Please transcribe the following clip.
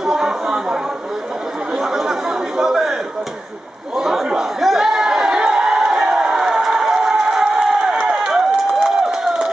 Paweł!